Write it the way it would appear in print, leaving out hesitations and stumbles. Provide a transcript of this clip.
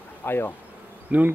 Eier. Nun.